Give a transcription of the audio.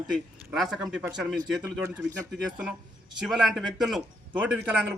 రాష్ట్ర కమిటీ పక్షాన్ని మేము చేతులు జోడించి విజ్ఞప్తి చేస్తున్నాం. శివ లాంటి వ్యక్తులను తోటి వికలాంగులు.